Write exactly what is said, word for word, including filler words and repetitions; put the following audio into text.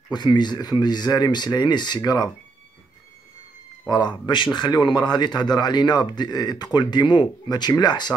وثم يزاري مسلايني، c'est grave. Voilà، باش نخليو المرأة هذه تهدر علينا، تقول des mots ماشي ملاح.